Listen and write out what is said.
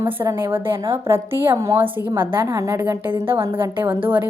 ನೈವೇದ್ಯವನ್ನು ಪ್ರತಿ ಅಮಾವಾಸ್ಯೆಗೆ ಮಧ್ಯಾಹ್ನ 12 ಗಂಟೆಯಿಂದ 1 ಗಂಟೆ 1:30.